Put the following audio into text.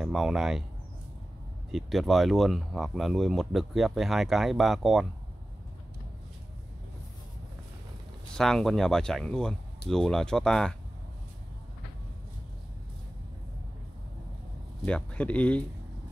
Màu này thì tuyệt vời luôn, hoặc là nuôi một đực ghép với hai cái ba con, sang con nhà bà Chảnh luôn, dù là cho ta. Đẹp hết ý.